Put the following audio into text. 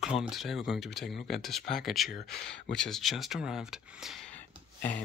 Clone, and today we're going to be taking a look at this package here, which has just arrived. And